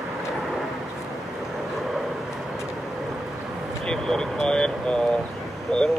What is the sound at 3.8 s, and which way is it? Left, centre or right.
Vehicle, centre.